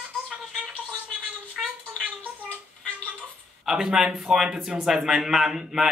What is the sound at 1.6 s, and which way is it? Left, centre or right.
Gargling, centre.